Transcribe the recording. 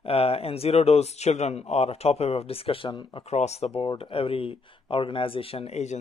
And zero dose children are a topic of discussion across the board. Every organization, agency.